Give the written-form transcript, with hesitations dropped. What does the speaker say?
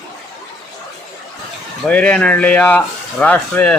ಬೈರೇನಹಳ್ಳಿಯ ರಾಷ್ಟ್ರೀಯ.